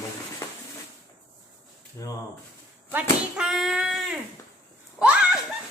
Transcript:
Ja. สวัสดีค่ะ ว้า